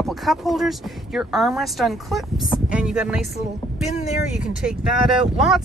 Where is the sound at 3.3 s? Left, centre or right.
Left.